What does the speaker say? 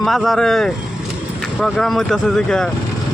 মাজারে প্রোগ্রাম হইতেছে যে।